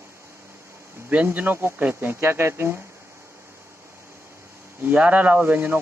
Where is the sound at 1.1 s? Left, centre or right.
Right.